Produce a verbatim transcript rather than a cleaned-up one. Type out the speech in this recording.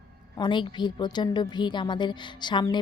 অনেক ভিড়, প্রচণ্ড ভিড় আমাদের সামনে।